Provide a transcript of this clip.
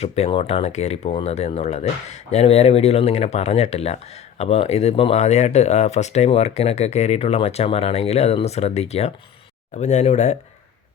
Trip എങ്ങോട്ടാണ് കയറി പോകുന്നത് എന്നുള്ളത് ഞാൻ വേറെ വീഡിയോയിലൊന്നും ഇങ്ങനെ പറഞ്ഞിട്ടില്ല. അപ്പോൾ ഇതിപ്പം ആദ്യമായിട്ട് ഫസ്റ്റ് ടൈം വർക്കിനൊക്കെ കയറിയിട്ടുള്ള മച്ചാന്മാരാണെങ്കിൽ അതൊന്ന് ശ്രദ്ധിക്കുക. അപ്പോൾ ഞാനിവിടെ